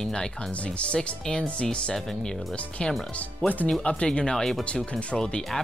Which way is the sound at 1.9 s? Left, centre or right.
Centre.